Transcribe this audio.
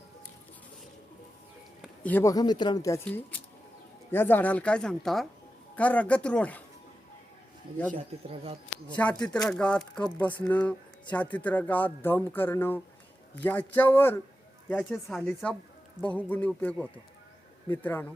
हे बघा मित्रांनो, त्याची या झाडाला काय सांगता का रगत रोडा. छातीत रगात, कप बसणं, छातीत रगात, दम करणं, याच्यावर याच्या सालीचा बहुगुणी उपयोग होतो मित्रांनो.